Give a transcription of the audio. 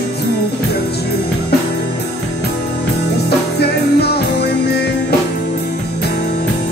Tout perdu. On s'est tellement aimé.